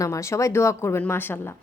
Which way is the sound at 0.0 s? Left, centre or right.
Left.